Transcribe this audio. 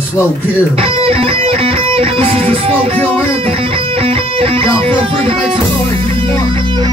Slow Kill. This is the Slow Kill anthem. Y'all feel free to make some noise if you want.